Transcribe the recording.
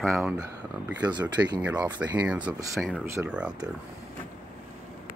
Pound because they're taking it off the hands of the seiners that are out there.